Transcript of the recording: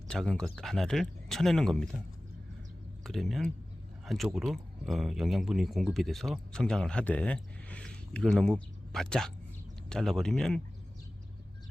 작은 것 하나를 쳐내는 겁니다. 그러면 한쪽으로 영양분이 공급이 돼서 성장을 하되, 이걸 너무 바짝 잘라버리면.